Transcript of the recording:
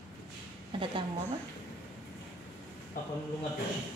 Ada tamu apa? Aku lunga.